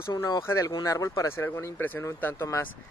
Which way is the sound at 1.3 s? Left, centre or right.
Left.